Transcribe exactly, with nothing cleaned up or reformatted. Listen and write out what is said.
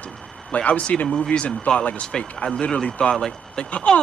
Like I would see it in movies and thought like it was fake. I literally thought like like oh.